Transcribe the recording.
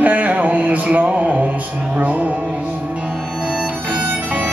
Down this lonesome road.